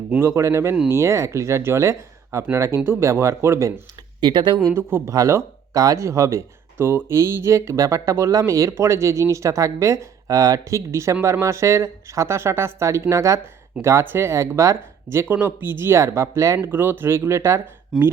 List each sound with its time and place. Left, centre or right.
0.2 s speech: right
4.2 s speech: right
4.8 s speech: right
5.1 s speech: right
6.8 s speech: right
13.8 s speech: right
15.3 s speech: right
16.6 s speech: right
17.9 s speech: centre